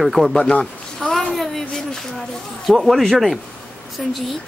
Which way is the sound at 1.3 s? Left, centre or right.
Centre.